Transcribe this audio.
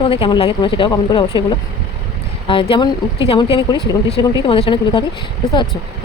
তোমাদের কেমন লাগে তোমরা সেটাও কমেন্ট করে অবশ্যই বলো। আর যেমনটি আমি করি সেরকমটি তোমাদের সামনে তুলে ধরি, বুঝতে পারছো?